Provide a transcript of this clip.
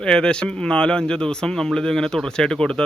ഏകദേശം 4-5 ദിവസം നമ്മളിത് ഇങ്ങനെ തുടർച്ചയായിട്ട് കൊടുത്താൽ.